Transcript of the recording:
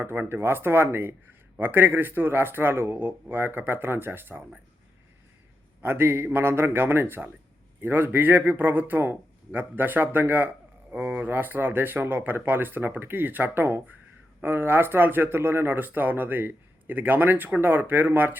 ఉన్నటువంటి వాస్తవాన్ని వక్రీకరిస్తూ రాష్ట్రాలు యొక్క పెత్తనం చేస్తూ ఉన్నాయి. అది మనందరం గమనించాలి. ఈరోజు బీజేపీ ప్రభుత్వం గత దశాబ్దంగా రాష్ట్రాల దేశంలో పరిపాలిస్తున్నప్పటికీ ఈ చట్టం రాష్ట్రాల చేతుల్లోనే నడుస్తూ ఉన్నది. ఇది గమనించకుండా వారి పేరు మార్చి.